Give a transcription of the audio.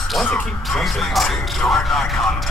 Why does it keep jumping?